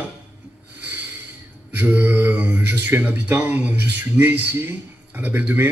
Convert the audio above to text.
Je suis un habitant, je suis né ici, à la Belle de Mai.